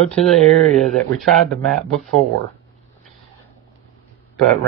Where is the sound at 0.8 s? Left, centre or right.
Centre.